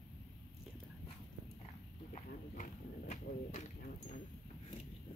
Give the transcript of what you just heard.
Get back. The camera's on, I told you the camera.